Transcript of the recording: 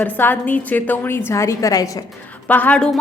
વરસાદની ચેતવણી જારી કરાઈ છે. પહાડોમાં.